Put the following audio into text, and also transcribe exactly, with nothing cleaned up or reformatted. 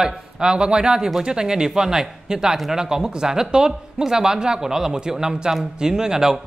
À, và ngoài ra thì với chiếc tai nghe Defun này hiện tại thì nó đang có mức giá rất tốt. Mức giá bán ra của nó là một triệu năm trăm chín mươi ngàn đồng.